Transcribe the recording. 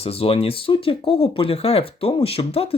Сезоні, суть якого полягає в тому, щоб дати